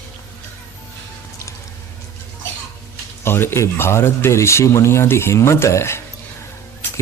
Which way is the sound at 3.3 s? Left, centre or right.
Left.